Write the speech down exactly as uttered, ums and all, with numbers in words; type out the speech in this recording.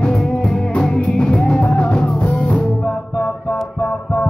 Yeah, oh, ba, ba, ba, ba, ba.